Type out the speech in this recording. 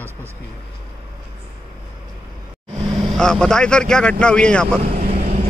आसपास की है। बताइए सर, क्या घटना हुई है यहाँ पर?